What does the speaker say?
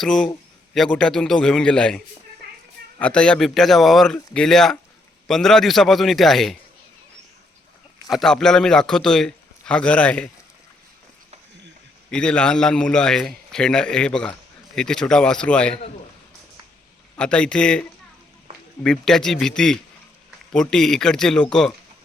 वासरू या गोठ्यातून तो घेऊन गेला आहे. आता या बिबट्याचा वावर गेल्या 15 दिवसापासून इथे आहे. आता आपल्याला मी दाखवतोय, हा घर आहे. इथे लहान लहान मुलं आहे खेळणार. हे बघा, इथे छोटा वासरू आहे. आता इथे बिबट्याची भीती पोटी इकडचे लोक.